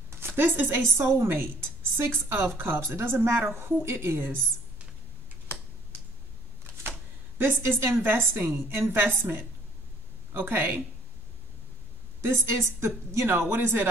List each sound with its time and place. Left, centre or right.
0.3 s a woman's voice: right
7.3 s a woman's voice: right
12.2 s a woman's voice: right